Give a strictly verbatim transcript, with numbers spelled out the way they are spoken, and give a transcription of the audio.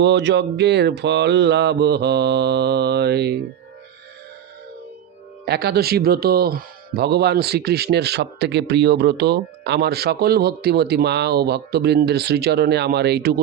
যজ্ঞের ফল লাভ হয়। একাদশী ব্রত ভগবান শ্রীকৃষ্ণের সবথেকে প্রিয় ব্রত। আমার সকল ভক্তিমতী মা ও ভক্তবৃন্দের শ্রীচরণে আমার এইটুকু।